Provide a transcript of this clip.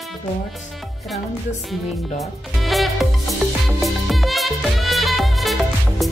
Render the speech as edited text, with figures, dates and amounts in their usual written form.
Dots around this main dot.